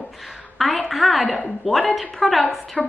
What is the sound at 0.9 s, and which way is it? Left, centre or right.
A woman's voice, centre.